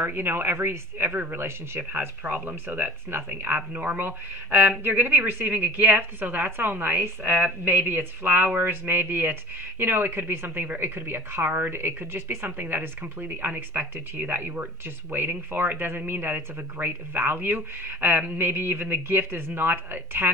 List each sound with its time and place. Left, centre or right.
0.0 s speech: right